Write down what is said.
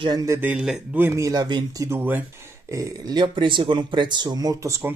Agende del 2022. Le ho prese con un prezzo molto scontato.